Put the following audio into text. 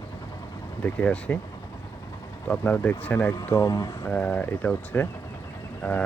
দেখে আসি। তো আপনারা দেখছেন একদম এটা হচ্ছে।